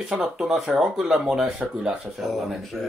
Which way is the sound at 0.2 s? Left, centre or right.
Centre.